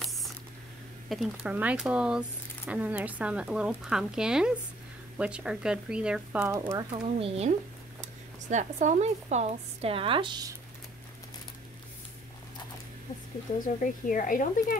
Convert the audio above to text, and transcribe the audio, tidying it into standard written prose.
I think from Michael's. And then there's some little pumpkins, which are good for either fall or Halloween. So that was all my fall stash. Let's put those over here. I don't think I